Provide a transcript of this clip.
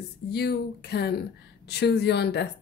You can choose your own destiny.